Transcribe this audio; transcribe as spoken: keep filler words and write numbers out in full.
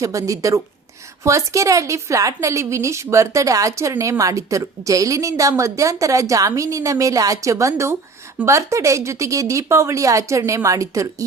ಬಂದಿದ್ದರು. ಹೊಸಕೆರೆಹಳ್ಳಿ ಫ್ಲಾಟ್ನಲ್ಲಿ ವಿನೀಶ್ ಬರ್ತ್ಡೇ ಆಚರಣೆ ಮಾಡಿದ್ದರು. ಜೈಲಿನಿಂದ ಮಧ್ಯಂತರ ಜಾಮೀನಿನ ಮೇಲೆ ಆಚೆ ಬಂದು ಬರ್ತ್ಡೇ ಜೊತೆಗೆ ದೀಪಾವಳಿ ಆಚರಣೆ ಮಾಡಿದ್ದರು.